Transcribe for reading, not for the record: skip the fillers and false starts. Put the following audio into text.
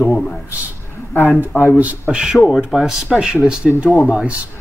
Dormouse. And I was assured by a specialist in dormice